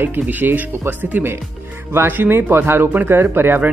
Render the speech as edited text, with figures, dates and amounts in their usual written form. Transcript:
की विशेष उपस्थिति में वाशी में पौधारोपण कर पर्यावरण।